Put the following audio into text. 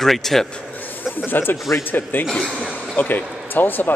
Great tip. That's a great tip. Thank you. Okay, tell us about